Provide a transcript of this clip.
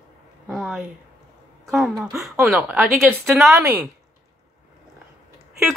Why? Come on. Oh no, I think it's Tsunami! Here.